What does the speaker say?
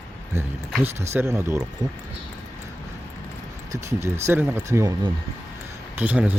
네, 코스타 세레나도 그렇고, 특히 이제 세레나 같은 경우는 부산에서